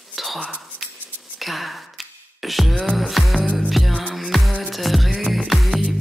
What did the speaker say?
3, 4. Je veux bien me taire et lui.